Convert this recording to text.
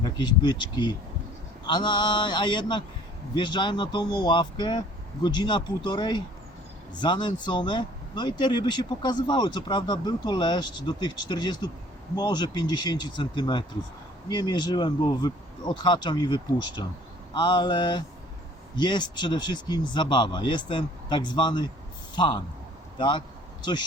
Jakieś byczki. A jednak wjeżdżałem na tą Oławkę, godzina, półtorej, zanęcone, no i te ryby się pokazywały. Co prawda był to leszcz do tych 40, może 50 centymetrów. Nie mierzyłem, bo odhaczam i wypuszczam. Ale jest przede wszystkim zabawa. Jest ten tak zwany fun, tak? Coś.